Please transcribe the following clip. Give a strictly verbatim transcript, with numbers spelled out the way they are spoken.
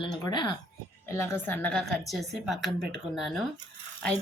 కూడా ఇలాగ సన్నగా కట్ చేసి పక్కన పెట్టుకున్నాను. అయితే.